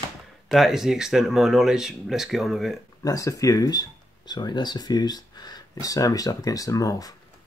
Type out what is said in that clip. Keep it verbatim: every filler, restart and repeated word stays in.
That is the extent of my knowledge. Let's get on with it. That's the fuse. Sorry, that's the fuse. It's sandwiched up against the M O V.